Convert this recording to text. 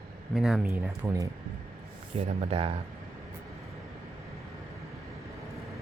ไม่น่ามีนะพวกนี้ เกียร์ธรรมดา